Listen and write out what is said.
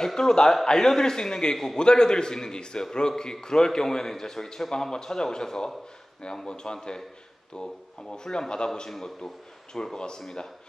댓글로 알려드릴 수 있는 게 있고 못 알려드릴 수 있는 게 있어요. 그럴 경우에는 이제 저희 체육관 한번 찾아오셔서 네, 한번 저한테 또 한번 훈련 받아보시는 것도 좋을 것 같습니다.